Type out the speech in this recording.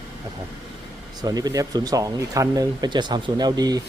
ครับผม ส่วนนี้เป็น F02 อีกคันหนึ่งเป็น 730 LD